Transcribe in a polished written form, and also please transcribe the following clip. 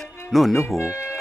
Noneho.